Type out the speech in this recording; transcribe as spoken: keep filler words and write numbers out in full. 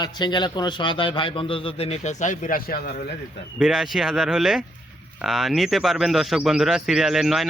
সিঙ্গেলে কোনো সহায় ভাই বন্ধু যদি নিতে চাই, বিরাশি হাজার হলে দিতে পারবো। বিরাশি হাজার হলে আহ, নিতে পারবেন দর্শক বন্ধুরা। সিরিয়ালের নয়।